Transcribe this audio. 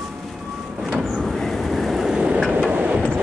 (no speech)